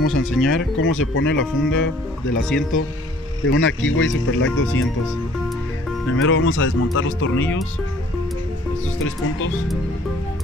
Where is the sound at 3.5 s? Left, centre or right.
Left.